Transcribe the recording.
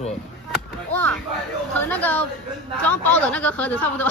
哇，和那个装包的那个盒子差不多。